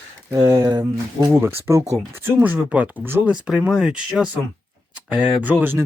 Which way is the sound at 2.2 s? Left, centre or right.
Right.